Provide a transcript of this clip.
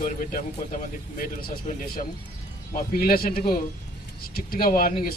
పెట్టాము, కొంతమంది మేటర్లు సస్పెండ్ చేశాము. మా ఫీల్డ్ అసిస్టెంట్కు స్ట్రిక్ట్గా వార్నింగ్.